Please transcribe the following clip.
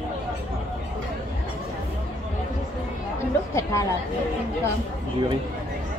Anh đút thịt hay là đút cơm? Du riz.